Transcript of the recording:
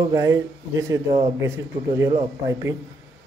So guys, this is the basic tutorial of piping.